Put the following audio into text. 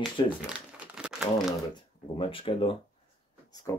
Chińszczyzna. O, nawet gumeczkę do skoku.